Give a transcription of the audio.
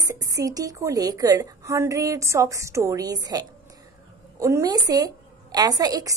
City को लेकर hundreds of stories है। उनमें से ऐसा एक।